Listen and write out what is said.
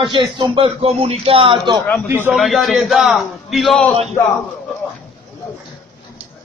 Facesse un bel comunicato di solidarietà, di lotta.